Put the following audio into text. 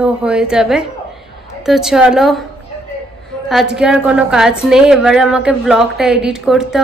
হয়ে যাবে। তো চলো, আজকে আর কোনো কাজ নেই, এবারে আমাকে ব্লগটা এডিট করতে।